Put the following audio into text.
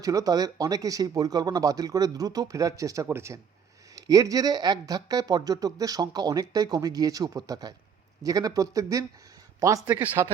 ছিল, তাদের অনেকে সেই পরিকল্পনা বাতিল করে দ্রুত ফেরার চেষ্টা করেছেন। এর জেরে এক ধাক্কায় পর্যটকদের সংখ্যা অনেকটাই কমে গিয়েছে উপত্যকায়, যেখানে প্রত্যেক দিন 5 থেকে 7।